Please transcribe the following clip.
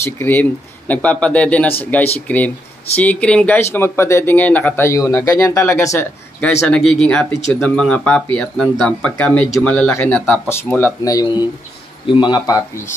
Si Cream. Nagpapadede na guys si Cream. Si Cream guys, kung magpadede ngayon, nakatayo na. Ganyan talaga guys ang nagiging attitude ng mga puppy at ng dam pagka medyo malalaki na tapos mulat na yung mga puppies.